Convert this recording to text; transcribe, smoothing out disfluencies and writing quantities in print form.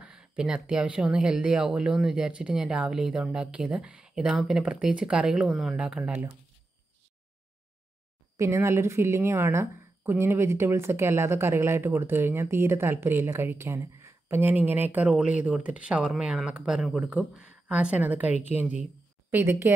പിന്നെ അത്യാവശ്യം ഒന്ന് ഹെൽത്തി ആവുമല്ലോ എന്ന് വിചാരിച്ചിട്ട് ഞാൻ രാവിലെ ഇതുണ്ടാക്കിയത്. ഇതാകുമ്പോൾ പിന്നെ പ്രത്യേകിച്ച് കറികളൊന്നും ഉണ്ടാക്കണ്ടല്ലോ. പിന്നെ നല്ലൊരു ഫില്ലിങ്ങുമാണ്. കുഞ്ഞിന് വെജിറ്റബിൾസൊക്കെ അല്ലാതെ കറികളായിട്ട് കൊടുത്തു കഴിഞ്ഞാൽ തീരെ താല്പര്യമില്ല കഴിക്കാൻ. അപ്പം ഞാൻ ഇങ്ങനെയൊക്കെ റോൾ ചെയ്ത് കൊടുത്തിട്ട് ഷവർമ്മയാണെന്നൊക്കെ പറഞ്ഞ് കൊടുക്കും. ആശാൻ അത് കഴിക്കുകയും ചെയ്യും. അപ്പോൾ ഇതൊക്കെ.